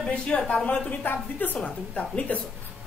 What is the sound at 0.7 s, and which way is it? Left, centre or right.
Speech, left.